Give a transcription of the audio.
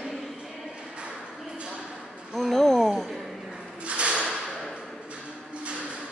Oh no.